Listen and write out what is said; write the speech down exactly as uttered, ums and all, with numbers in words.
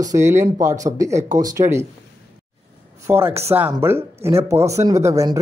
Salient parts of the echo study. For example, in a person with a ventricular